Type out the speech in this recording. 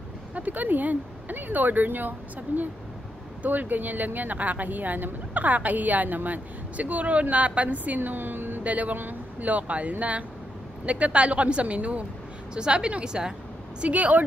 Sabi ko, "Ano yan? Ano yung order nyo?" Sabi niya, "Tol, ganyan lang yan, nakakahiya naman." Ano nakakahiya naman? Siguro napansin nung dalawang local na nagtatalo kami sa menu. So sabi nung isa, "Sige, order."